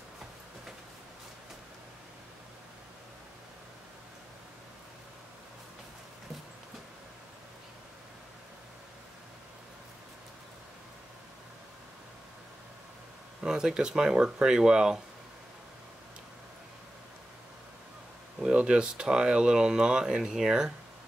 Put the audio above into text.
Well, I think this might work pretty well. We'll just tie a little knot in here.